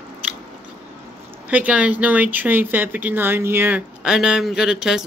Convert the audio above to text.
Hey guys, No Train Fan 59 here, and I'm gonna test.